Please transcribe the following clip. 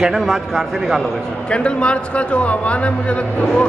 Candle march कहाँ से निकालोगे sir? Candle march का जो आह्वान है, मुझे लगता है वो।